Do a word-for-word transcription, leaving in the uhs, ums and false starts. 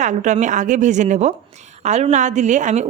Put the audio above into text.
আলুটা আমি আগে ভেজে নেব। আলু না দিলে আমি।